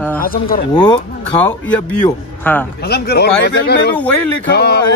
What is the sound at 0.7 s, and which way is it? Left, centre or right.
A man's voice, centre.